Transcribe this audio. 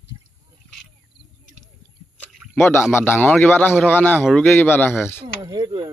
বৰ ডাঙৰ কিবা এটা হৈ থকা নাই, সৰুকৈ কিবা এটা হৈ আছে। সেইটোৱে।